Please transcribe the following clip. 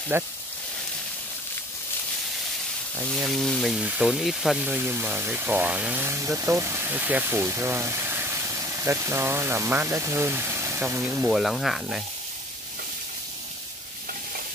Đất. Anh em mình tốn ít phân thôi nhưng mà cái cỏ nó rất tốt, nó che phủ cho đất, nó làm mát đất hơn trong những mùa nắng hạn này.